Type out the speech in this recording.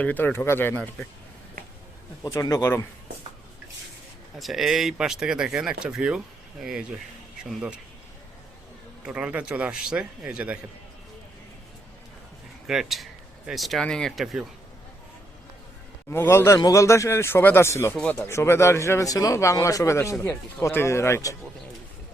ভিতরে ঢোকা যায় না আর কি, প্রচন্ড গরম। আচ্ছা, এই পাশ থেকে দেখেন একটা ভিউ, এই যে সুন্দর টোটালটা চলে আসছে, এই যে দেখেন, গ্রেট স্টানিং একটা ভিউ। মুঘলদের সুবেদার ছিল, সুবেদার হিসেবে ছিল, বাংলা সুবেদার ছিল, প্রতিনিধি, রাইট।